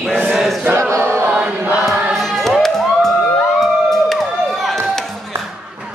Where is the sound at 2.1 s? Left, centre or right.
Centre.